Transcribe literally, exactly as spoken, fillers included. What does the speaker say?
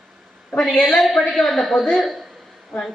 இப்ப நீங்க எல்லாரும் படிக்க வந்த போது.